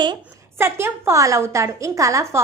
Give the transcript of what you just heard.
సత్యం follow అవుతాడు. ఇంకా అలా.